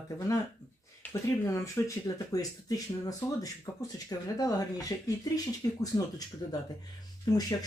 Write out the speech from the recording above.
Вона потрібна нам швидше для такої естетичної насолоди, щоб капусточка виглядала гарніше і трішечки якусь ноточку додати. Тому що якщо